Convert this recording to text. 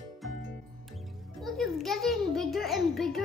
Look, it's getting bigger and bigger.